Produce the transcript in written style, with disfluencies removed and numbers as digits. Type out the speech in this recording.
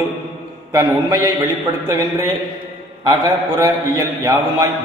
தன் உண்மையை வெளிப்படுத்தவென்றே அக புற இயல் யாவுமாய்.